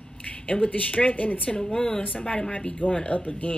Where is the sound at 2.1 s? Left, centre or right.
Left.